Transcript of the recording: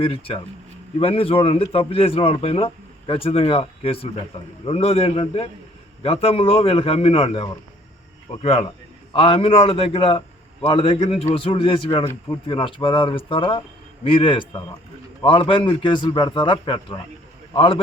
మీరు ఇచ్చారు. ఇవన్నీ చూడండి, తప్పు చేసిన వాళ్ళపైన ఖచ్చితంగా కేసులు పెట్టాలి. రెండోది ఏంటంటే గతంలో వీళ్ళకి అమ్మిన వాళ్ళు ఎవరు, ఒకవేళ ఆ అమ్మిన వాళ్ళ దగ్గర నుంచి వసూలు చేసి వీళ్ళకి పూర్తిగా నష్టపరిహారం ఇస్తారా, మీరే ఇస్తారా? వాళ్ళపైన మీరు కేసులు పెడతారా, పెట్టరా? వాళ్ళపైన.